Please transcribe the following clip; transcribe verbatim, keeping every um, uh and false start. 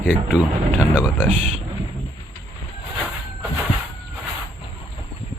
একটু ঠান্ডা বাতাস।